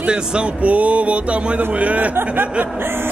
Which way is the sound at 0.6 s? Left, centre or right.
Right.